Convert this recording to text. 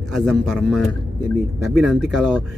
Azam Pharma. Jadi tapi nanti kalau